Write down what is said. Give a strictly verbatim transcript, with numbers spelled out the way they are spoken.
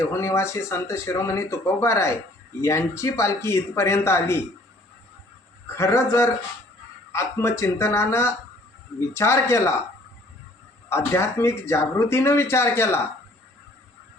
देहूनिवासी संत शिरोमणी तुकोबाराय यांची पालखी इथपर्यंत आली. खरं जर आत्मचिंतनानं विचार केला, आध्यात्मिक जागृतीनं विचार केला.